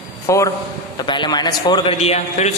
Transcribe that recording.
4, तो पहले -4 कर दिया, फिर।